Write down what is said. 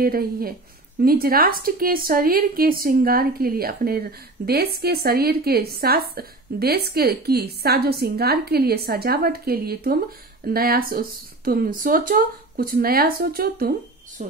रही है। निज राष्ट्र के शरीर के श्रृंगार के लिए, अपने देश के शरीर के साथ, देश के की साजो श्रृंगार के लिए, सजावट के लिए तुम सोचो, कुछ नया सोचो, तुम सोचो।